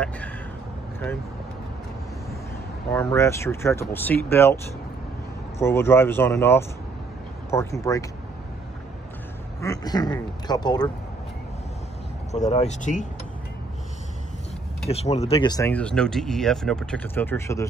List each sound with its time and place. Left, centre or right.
2.9 s speech: centre
5.6 s speech: centre
9.6 s speech: centre
12.3 s speech: left
14.9 s speech: left